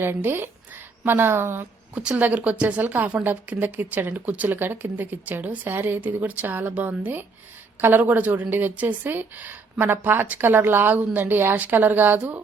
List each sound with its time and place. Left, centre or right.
0.0 s a woman's voice: right
2.0 s a woman's voice: centre